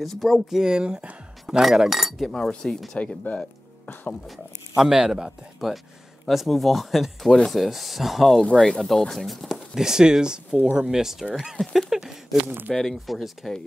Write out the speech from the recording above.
It's broken. Now I gotta get my receipt and take it back. Oh my God. I'm mad about that, but let's move on. What is this? Oh, great, adulting. This is for Mister. This is bedding for his cage.